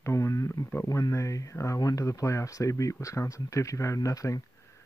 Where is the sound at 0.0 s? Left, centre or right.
Left.